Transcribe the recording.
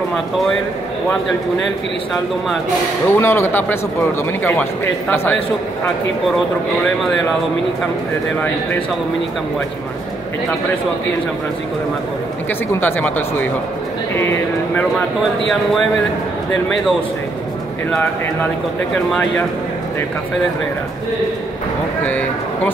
Lo mató el Juan del Junel Felizardo Mato. Es uno de los que está preso por Dominican Watchman. Está preso aquí por otro problema de la empresa Dominican Watchman. Está preso aquí en San Francisco de Macorís. ¿En qué circunstancia mató a su hijo? Me lo mató el día 9 del mes 12 en la discoteca El Maya del Café de Herrera. Ok. ¿Cómo